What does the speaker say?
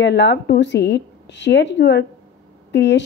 Love to see it. Share your creation.